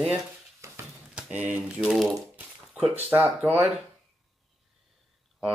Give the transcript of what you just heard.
There, and your quick start guide.